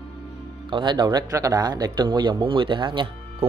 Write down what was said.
Cậu thấy đầu rất rất là đã, đặc trưng của dòng 40TH nha.